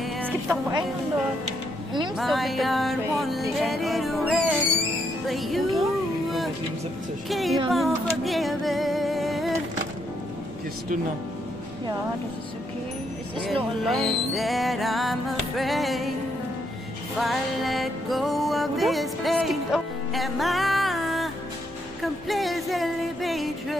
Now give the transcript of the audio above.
Es gibt auch 100. Nimmst du bitte die 1 Euro? But you 77. Keep on forgiving. Die ist dünner. Ja, das ist okay. Es ist nur online. That I'm afraid if I let go of this pain, am I completely betrayed?